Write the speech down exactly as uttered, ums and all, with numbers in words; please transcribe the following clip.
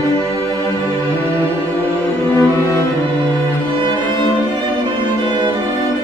(no speech)